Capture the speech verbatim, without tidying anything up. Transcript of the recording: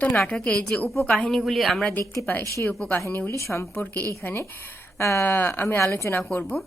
নাটকে যে উপকাহিনীগুলি আমরা দেখতে পাই, সেই উপকাহিনীগুলি সম্পর্কে এখানে আমি আলোচনা করব।